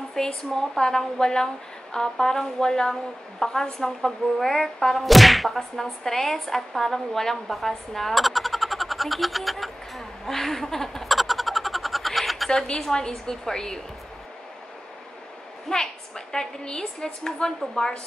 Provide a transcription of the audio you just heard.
Face mo, parang walang bakas ng pag-work, parang walang bakas ng stress, at parang walang bakas ng naghihirap ka. So, this one is good for you. Next, but not the least, let's move on to bar.